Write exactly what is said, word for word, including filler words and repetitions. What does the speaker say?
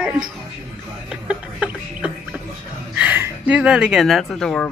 Do that again. That's adorable.